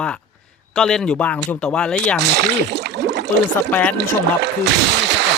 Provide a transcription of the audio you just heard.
ก็เล่นอยู่บ้างคุณผู้ชมแต่ว่าและอย่างหนึ่งคือ ปืน SPAS คุณผู้ชมครับคือไม่ scope.